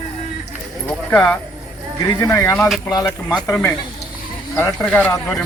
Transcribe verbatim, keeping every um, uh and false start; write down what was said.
ఒక్క గిరిజన యానాది కులాలకు మాత్రమే కలెక్టర్ గారి ఆధ్వర్యం.